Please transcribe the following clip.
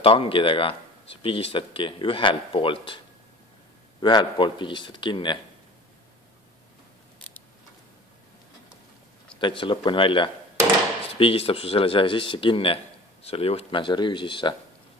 Tangidega sa pigistadki ühelt poolt pigistad kinni. Täitsa lõpuni välja. Siis ta pigistab sul selle siia sisse kinni, selle juhtme siia rüü sisse.